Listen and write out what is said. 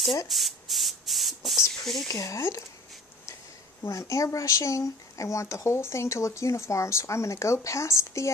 It looks pretty good. When I'm airbrushing, I want the whole thing to look uniform, so I'm going to go past the